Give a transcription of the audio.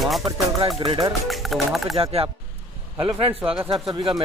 वहाँ पर चल रहा है ग्रेडर, तो वहाँ पर जाके आप। हेलो फ्रेंड्स, स्वागत है आप सभी का।